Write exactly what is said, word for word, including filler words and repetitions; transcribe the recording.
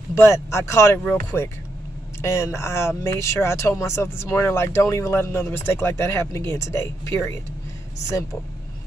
But I caught it real quick. And I made sure I told myself this morning, like, don't even let another mistake like that happen again today. Period. Simple.